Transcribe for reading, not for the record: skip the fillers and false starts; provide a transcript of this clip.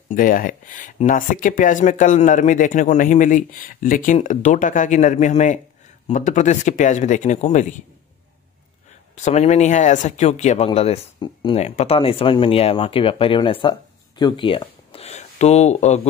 गया है। नासिक के प्याज में कल नरमी देखने को नहीं मिली, लेकिन 2 टका की नरमी हमें मध्य प्रदेश के प्याज में देखने को मिली। समझ में नहीं आया ऐसा क्यों किया बांग्लादेश ने, पता नहीं, समझ में नहीं आया वहाँ के व्यापारियों ने ऐसा क्यों किया। तो।